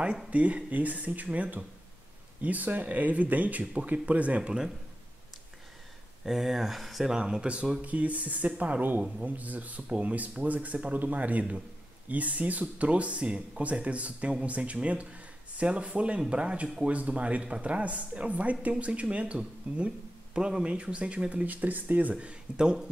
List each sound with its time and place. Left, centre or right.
0.3 s speech: right
6.2 s speech: centre
7.1 s speech: centre
7.8 s speech: right
21.5 s speech: right; by 22.8 s centre